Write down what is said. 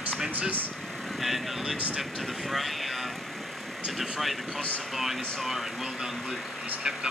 Expenses, and Luke stepped to the fray to defray the costs of buying a siren. Well done, Luke. He's kept up.